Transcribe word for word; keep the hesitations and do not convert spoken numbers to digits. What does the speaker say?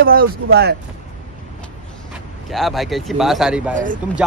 भाई उसको भाई। क्या भाई कैसी बात आ रही भाई, तुम।